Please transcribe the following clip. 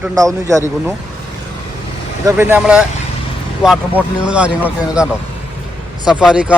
ഉണ്ടാവും എന്ന് വിചാരിക്കുന്നു. ഇത് പിന്നെ നമ്മളെ വാട്ടർ ബോട്ടിലുകൾ കാര്യങ്ങളൊക്കെ ഇതാണ്ടോ സഫാരി.